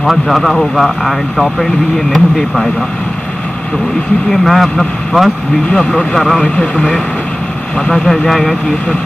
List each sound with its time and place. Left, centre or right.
0.0 s speech: centre
4.3 s speech: centre
6.4 s speech: centre
7.9 s speech: centre